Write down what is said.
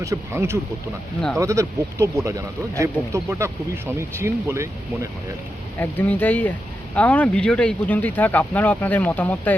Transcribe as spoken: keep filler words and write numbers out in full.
এসে ভাঙচুর করতো না, না। তারা তাদের বক্তব্যটা জানাতো, যে একদমই। বক্তব্যটা খুবই সমীচীন বলে মনে হয় আর কি। একদমই তাই। আমার ভিডিওটা এই পর্যন্তই থাক। আপনারাও আপনাদের মতামতটা।